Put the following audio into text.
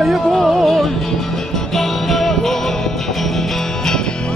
Боль.